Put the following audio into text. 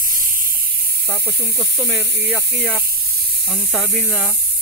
Tapos yung customer, iyak-iyak. Ang sabi nila,